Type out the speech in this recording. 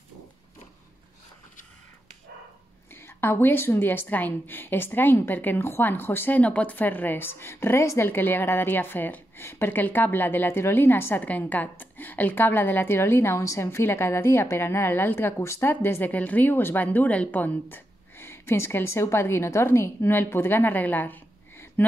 Avui és un dia estrany, estrany perquè en Juan José no pot fer res, res del que li agradaria fer, perquè el cable de la tirolina s'ha trencat, el cable de la tirolina on s'enfila cada dia per anar a l'altre costat des de que el riu es va endur el pont. Fins que el seu padrí no torni, no el podran arreglar. No.